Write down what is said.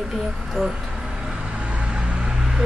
Кот.